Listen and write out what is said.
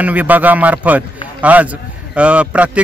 विभागामार्फत आज प्रात्यक्षिक.